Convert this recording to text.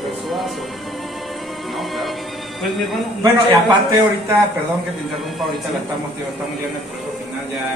Suazo. No, claro. Pues mi hermano. Bueno, y aparte ahorita, perdón que te interrumpa, ahorita estamos ya en el proceso final, ya.